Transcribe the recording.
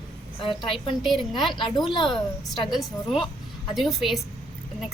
Try பண்ணிட்டே இருங்க. நடுவில் ஸ்ட்ரகிள்ஸ் வரும், அதையும் ஃபேஸ். நெக்ஸ்ட்.